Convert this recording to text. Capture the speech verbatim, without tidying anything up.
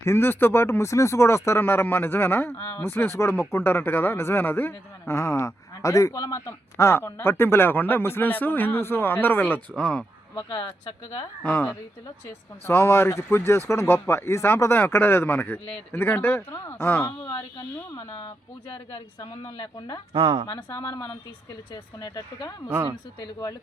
హిందూస్తో పాటు ముస్లిమ్స్ కూడా వస్తారన్నారమ్మా, నిజమేనా? ముస్లిమ్స్ కూడా మొక్కుంటారంట కదా, నిజమేనా అది? నిజమేనండి. ఆహా. అది అంటే కుల మతం ఆ, లేకుండా, పట్టింపు లేకుండా ముస్లిమ్స్, హిందూస్ అందరూ వెళ్ళొచ్చు. ఆ. ఒక చక్కగా ఒక రీతిలో చేసుకుంటాం. సోమవారికి పూజ చేసుకోవడం గొప్ప. ఈ సాంప్రదాయం ఎక్కడా లేదు మనకి. లేదు. ఎందుకంటే ఇక్కడ మాత్రం స్వామివారి కన్ను మన పూజారి గారికి సంబంధం లేకుండా ఆ, మన సామాను మనం తీసుకెళ్లి చేసుకునేటట్టుగా ముస్లిమ్స్, తెలుగు వాళ్ళు.